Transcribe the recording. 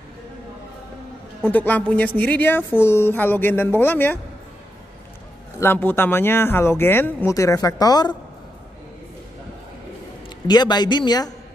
Untuk lampunya sendiri dia full halogen dan bohlam ya. Lampu utamanya halogen, multi reflektor. Dia by beam ya.